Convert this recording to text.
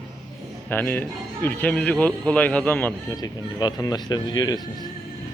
Yani ülkemizi kolay kazanmadık gerçekten. Vatandaşlarımızı görüyorsunuz.